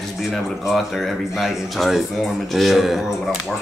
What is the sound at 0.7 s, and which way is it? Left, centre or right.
Speech, centre.